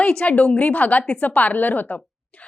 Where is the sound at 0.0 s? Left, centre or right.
Left.